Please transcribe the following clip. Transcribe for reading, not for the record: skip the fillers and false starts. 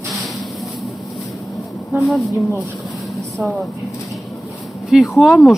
Нам надо немножко на салат. Фейхоа, может,